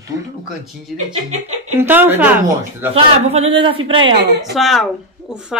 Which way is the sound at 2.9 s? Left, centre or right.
Right.